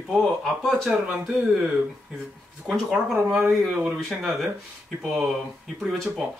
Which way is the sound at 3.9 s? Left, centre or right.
Centre.